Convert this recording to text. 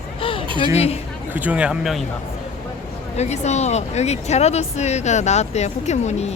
그 중에 한 명이나. 여기서 여기 갸라도스가 나왔대요, 포켓몬이.